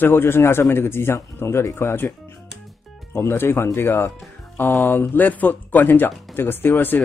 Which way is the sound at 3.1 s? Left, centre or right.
Left.